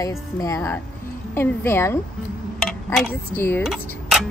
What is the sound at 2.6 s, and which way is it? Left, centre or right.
Dishes, centre.